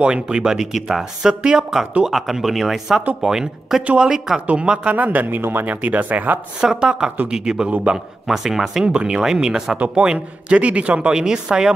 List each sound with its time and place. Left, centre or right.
0.0 s speech: centre
3.8 s speech: right
4.9 s speech: right
5.8 s speech: right
6.6 s speech: centre
8.8 s speech: centre
10.1 s speech: right